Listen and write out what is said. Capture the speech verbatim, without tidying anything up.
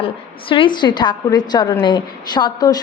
শ্রী শ্রী ঠাকুরের চরণে শত।